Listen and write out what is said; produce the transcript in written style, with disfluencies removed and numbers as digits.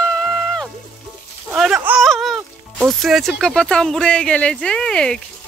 Ara, aa! O suyu açıp kapatan buraya gelecek.